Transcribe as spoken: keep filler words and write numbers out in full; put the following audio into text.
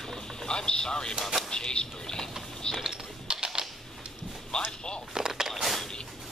I'm sorry about the chase, Bertie, said Edward. My fault, replied Bertie.